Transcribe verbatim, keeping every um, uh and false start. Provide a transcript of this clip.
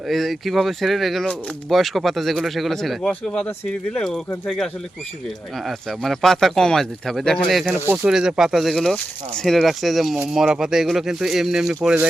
কিভাবে ছেড়ে এগুলো বয়স্ক পাতা যেগুলো সেগুলো ছেড়ে, বয়স্ক পাতা ছিঁড়ে দিলে ওখান থেকে আসলে কুশি বের হয়। আচ্ছা, মানে পাতা কমায় দিতে হবে। দেখেন এখানে প্রচুর এই যে পাতা যেগুলো ছেড়ে রাখছে, যে মরা পাতা, এগুলো কিন্তু এমনি এমনি পড়ে যায়।